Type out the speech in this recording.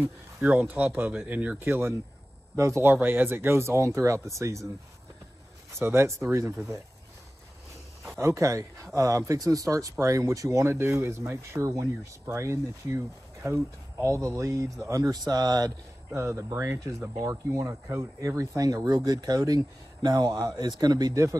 You're on top of it and you're killing those larvae as it goes on throughout the season. So that's the reason for that. Okay, I'm fixing to start spraying. What you want to do is make sure when you're spraying that you coat all the leaves, the underside, the branches, the bark. You want to coat everything a real good coating. Now, it's going to be difficult.